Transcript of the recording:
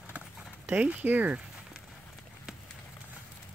Stay here.